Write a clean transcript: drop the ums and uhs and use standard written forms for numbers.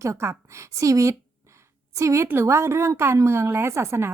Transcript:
กี่ยวกับชีวิตหรือว่าเรื่องการเมืองและศาสนา